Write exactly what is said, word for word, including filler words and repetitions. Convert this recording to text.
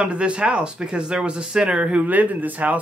To this house because there was a sinner who lived in this house.